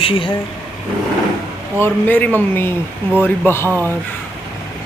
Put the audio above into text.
है और मेरी मम्मी वो रही बाहर।